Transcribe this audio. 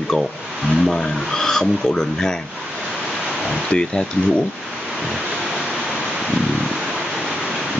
Cột mà không cố định hàng, tùy theo tình huống.